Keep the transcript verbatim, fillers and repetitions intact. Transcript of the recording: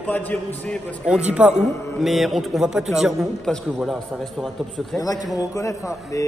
Pas dire où c'est parce que. On dit pas où, mais on, on va pas te dire où parce que voilà, ça restera top secret. Il y en a qui vont reconnaître, hein, mais.